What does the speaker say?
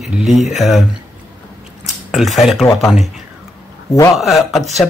للفريق الوطني. وقد.